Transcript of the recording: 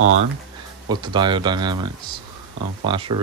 On with the Diodynamics flasher.